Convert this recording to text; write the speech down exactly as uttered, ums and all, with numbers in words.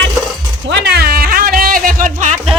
หัวหน้าเฮาเลยเป็นคนพัดเด้อ.